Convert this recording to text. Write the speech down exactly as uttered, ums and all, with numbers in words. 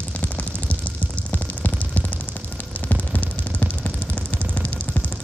(no speech)